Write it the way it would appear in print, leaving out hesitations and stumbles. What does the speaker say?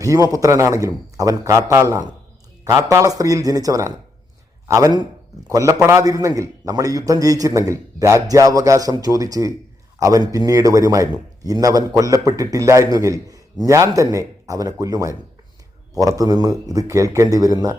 ഭീമപുത്രനാണെങ്കിലും അവൻ കാട്ടാളനാണ്, കാട്ടാള സ്ത്രീയിൽ ജനിച്ചവനാണ്. അവൻ കൊല്ലപ്പെടാതിരുന്നെങ്കിൽ, നമ്മൾ ഈ യുദ്ധം ജയിച്ചിരുന്നെങ്കിൽ രാജ്യാവകാശം ചോദിച്ച് അവൻ പിന്നീട് വരുമായിരുന്നു. ഇന്നവൻ കൊല്ലപ്പെട്ടിട്ടില്ലായിരുന്നെങ്കിൽ ഞാൻ തന്നെ അവനെ കൊല്ലുമായിരുന്നു. പുറത്തുനിന്ന് ഇത് കേൾക്കേണ്ടി വരുന്ന